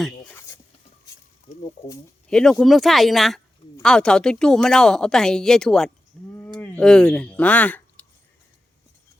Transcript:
เห็ดนกขุม เห็ดนกขุมนกทาอีกนะ เอาเฒ่าตู้จู้มันเอาไปให้ยายทวด เออ นั่น มา